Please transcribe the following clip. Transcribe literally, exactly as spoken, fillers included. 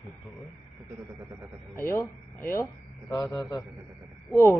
Gitu. Ayo, ayo. Tuh, tuh, tuh. Wow.